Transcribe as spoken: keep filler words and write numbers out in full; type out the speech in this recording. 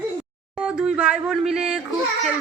ও দুই ভাই বোন মিলে খুব খেল।